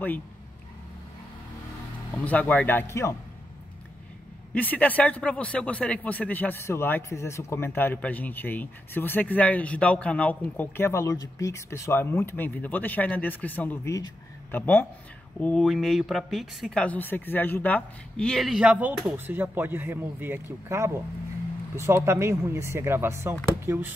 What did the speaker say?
Aí. Vamos aguardar aqui, ó. E se der certo pra você, eu gostaria que você deixasse seu like, fizesse um comentário pra gente aí. Se você quiser ajudar o canal com qualquer valor de Pix, pessoal, é muito bem-vindo. Eu vou deixar aí na descrição do vídeo, tá bom? O e-mail pra Pix, caso você quiser ajudar. E ele já voltou, você já pode remover aqui o cabo, ó. Pessoal, tá meio ruim assim a gravação, porque eu